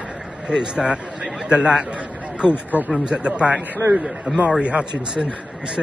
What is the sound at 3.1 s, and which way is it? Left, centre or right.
Speech, right.